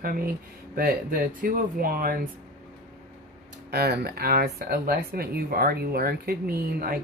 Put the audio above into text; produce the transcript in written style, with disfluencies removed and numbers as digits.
Coming, but the Two of Wands, as a lesson that you've already learned, could mean like